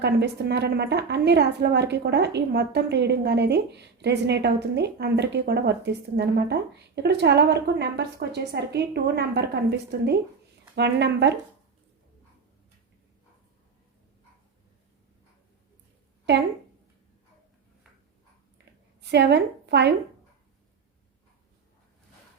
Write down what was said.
కనిపిస్తున్నారనమాట. అన్ని రాశుల వారికి కూడా ఈ మొత్తం రీడింగ్ అనేది రెజినేట్ అవుతుంది, అందరికీ కూడా వర్తిస్తుంది అనమాట. ఇక్కడ చాలా వరకు నెంబర్స్కి వచ్చేసరికి 2 నెంబర్ కనిపిస్తుంది, 1 నెంబర్, 10, 7, 5.